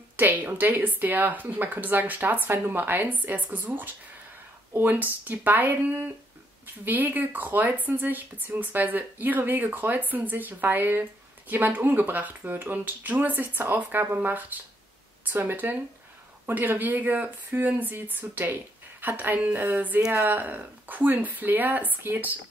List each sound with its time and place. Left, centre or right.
0.2 s speech: right